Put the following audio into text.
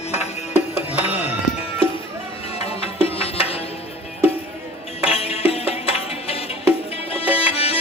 (no speech)